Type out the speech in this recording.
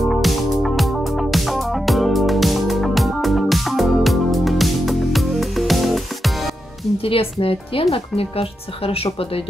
Интересный оттенок, мне кажется, хорошо подойдет.